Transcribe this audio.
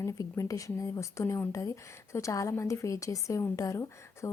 Pigmentation అనేది వస్తూనే ఉంటుంది. సో చాలామంది ఫేస్ చేస్తూ ఉంటారు. సో.